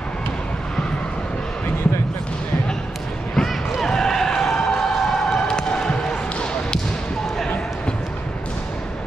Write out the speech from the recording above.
那年在国内。